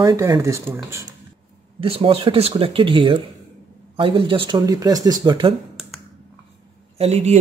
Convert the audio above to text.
Point and this point. This MOSFET is connected here. I will just only press this button. LED